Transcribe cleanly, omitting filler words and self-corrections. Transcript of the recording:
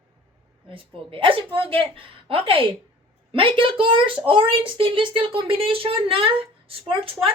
Ay, si Poge. Ah, si Poge. Okay. Michael Kors Orange Stainless Steel Combination na sports watch.